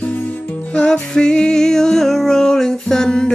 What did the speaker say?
I feel the rolling thunder.